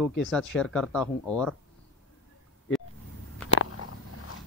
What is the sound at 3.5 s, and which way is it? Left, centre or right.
Biting, left.